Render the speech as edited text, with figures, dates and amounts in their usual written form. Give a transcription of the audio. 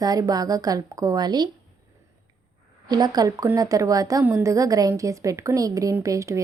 ఒకసారి బాగా కలుపుకోవాలి. ఇలా కలుపుకున్న తర్వాత ముందుగా గ్రైండ్ చేసి పెట్టుకుని ఈ గ్రీన్ పేస్ట్.